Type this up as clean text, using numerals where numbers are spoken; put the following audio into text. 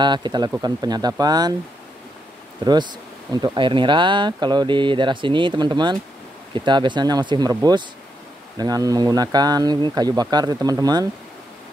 Kita lakukan penyadapan. Terus untuk air nira, kalau di daerah sini teman-teman, kita biasanya masih merebus dengan menggunakan kayu bakar tuh teman-teman.